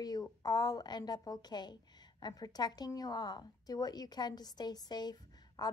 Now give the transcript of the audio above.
You all end up okay. I'm protecting you all. Do what you can to stay safe. I'll